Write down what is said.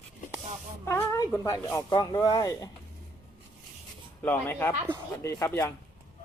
อ้ายคุณพระจะออกกล้องด้วย หล่อไหมครับสวัสดีครับยัง